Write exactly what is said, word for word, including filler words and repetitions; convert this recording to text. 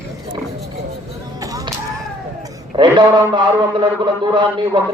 రెండవ రౌండ్ ఆరు వందల అడుగుల దూరాన్ని ఒక.